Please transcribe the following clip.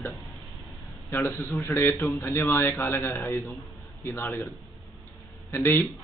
ഞങ്ങളുടെ ശുശ്രൂഷയുടെ ഏറ്റവും ധന്യമായ കാലങ്ങളായിരുന്നു ഈ നാളുകൾ. എന്റെയും